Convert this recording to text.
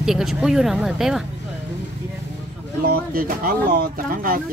Ces nkawd tsis pub yug no mus teb mas. Los ces rov qab los rov qab nqa.